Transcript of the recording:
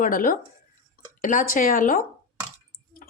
వడలు ఎలా చేయాలో.